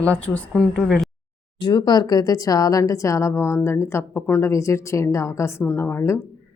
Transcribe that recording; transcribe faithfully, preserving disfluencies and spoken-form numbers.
అలా చూసుకుంటూ వెళ్ళి జూ పార్క్ అయితే చాలా అంటే చాలా బాగుందండి. తప్పకుండా విజిట్ చేయండి అవకాశం ఉన్నవాళ్ళు.